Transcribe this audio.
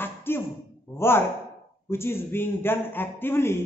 Active work which is being done actively.